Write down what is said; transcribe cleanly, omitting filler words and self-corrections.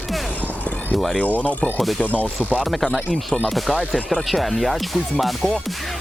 Іларіонов проходить одного суперника, на іншого натикається, втрачає м'яч. Кузьменко.